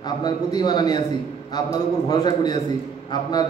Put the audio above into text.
আপনার প্রতি ঈমান আনিয়াছি, আপনার উপর ভরসা করিয়াছি, আপনার।